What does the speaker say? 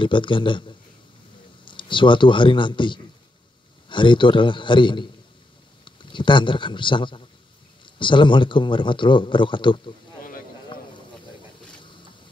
Lipat ganda. Suatu hari nanti, hari itu adalah hari ini. Kita antarkan bersama. Assalamualaikum warahmatullahi wabarakatuh.